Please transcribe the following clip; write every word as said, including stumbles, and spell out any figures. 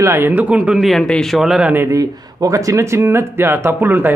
ఇలా ఎందుకు ఉంటుంది అంటే ఈ షోల్డర్ అనేది ఒక చిన్న చిన్న తప్పులు ఉంటాయి.